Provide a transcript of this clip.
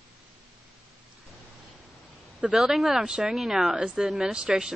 The building that I'm showing you now is the administration